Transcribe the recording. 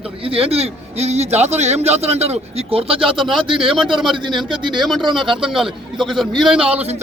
ఇది ఏంటిది? ఇది ఈ జాతర ఏం జాతర అంటారు? ఈ కొరత జాతర దీన్ని ఏమంటారు మరి? దీని వెనక దీన్ని ఏమంటారో నాకు అర్థం కాలేదు. ఇది ఒకసారి మీరైనా ఆలోచించాలి.